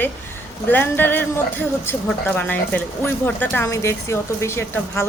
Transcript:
ব্লেন্ডারের মধ্যে হচ্ছে ভর্তা বানায় ফেলে। ওই ভর্তাটা আমি দেখছি অত বেশি একটা ভালো।